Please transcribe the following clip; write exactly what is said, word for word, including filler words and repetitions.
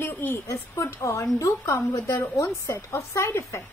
E is put on do come with their own set of side effects.